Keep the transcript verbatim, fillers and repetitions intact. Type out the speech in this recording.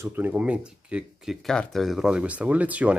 Sotto nei commenti che, che carte avete trovato in questa collezione.